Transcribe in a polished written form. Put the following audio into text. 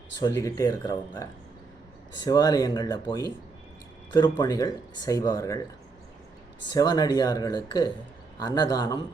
சொல்லிக்கிட்டே இருக்கிறவங்க, சிவாலயங்களில் போய் திருப்பணிகள் செய்பவர்கள், சிவனடியார்களுக்கு அன்னதானம்.